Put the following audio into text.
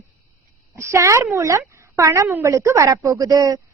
Share மூலம் பணம் உங்களுக்கு வரப்போகுது.